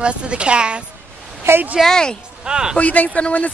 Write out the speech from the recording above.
Rest of the cast. Hey Jay, who you think's gonna win this?